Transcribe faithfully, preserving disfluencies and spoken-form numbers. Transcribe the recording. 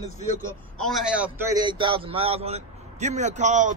This vehicle only have thirty-eight thousand miles on it. Give me a call.